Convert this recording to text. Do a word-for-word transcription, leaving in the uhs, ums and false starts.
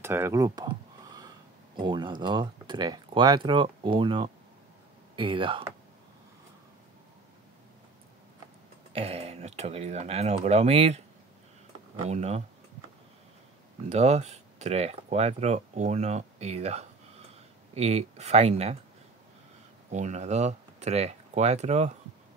Del grupo. uno, dos, tres, cuatro, uno y dos. Eh, nuestro querido nano Bromir. uno, dos, tres, cuatro, uno y dos. Y Faina. uno, dos, tres, cuatro.